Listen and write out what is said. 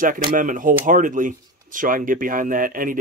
Second Amendment wholeheartedly, so I can get behind that any day.